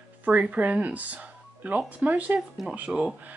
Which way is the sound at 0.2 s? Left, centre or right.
Right.